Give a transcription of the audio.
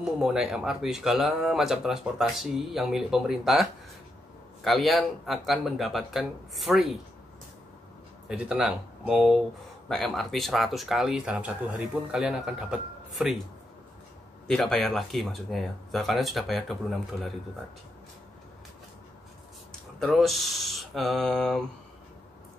Mau naik MRT, segala macam transportasi yang milik pemerintah, kalian akan mendapatkan free. Jadi tenang, mau naik MRT 100 kali dalam satu hari pun kalian akan dapat free. Tidak bayar lagi maksudnya ya. Karena sudah bayar 26 dolar itu tadi. Terus.